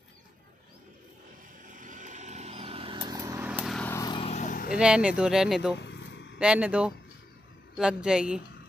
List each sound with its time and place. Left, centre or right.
1.7 s vehicle: right; by 4.7 s left
4.7 s speech: centre
5.8 s vehicle: left
6.3 s speech: centre